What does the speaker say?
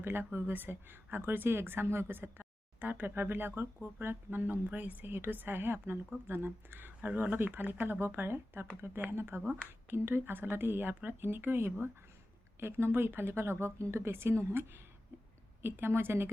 বিলাক হৈ গৈছে, আগৰ যি এক্সাম হৈ গৈছে, তাৰ পেপাৰবিলাকৰ ক'ৰ পৰা কিমান নম্বৰ আহিছে সেইটো চাইহে আপোনালোকক জনাম। আৰু অলপ ইফাল সিফাল হ'ব পাৰে, তাৰ বাবে বেয়া নাপাব। কিন্তু আচলতে ইয়াৰ পৰা এনেকৈ আহিব, 1 নম্বৰ ইফাল সিফাল হ'ব, কিন্তু বেছি নহয়। এতিয়া মই যেনেকৈ।